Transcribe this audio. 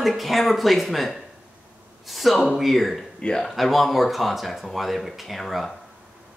The camera placement, so weird. Yeah. I'd want more context on why they have a camera.